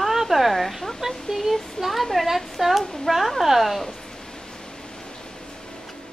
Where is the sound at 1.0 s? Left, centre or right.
Centre.